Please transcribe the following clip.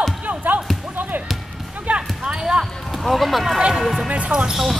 一路走，唔好阻住，中間係啦。我有個問題。做咩抽下抽下？